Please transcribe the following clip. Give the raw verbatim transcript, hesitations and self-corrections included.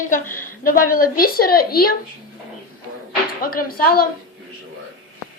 Добавила бисера и покромсала.